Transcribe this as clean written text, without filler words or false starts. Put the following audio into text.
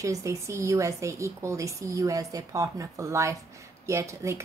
They see you as their equal, they see you as their partner for life, yet they